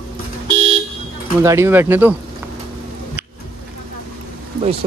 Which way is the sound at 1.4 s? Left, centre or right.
Centre.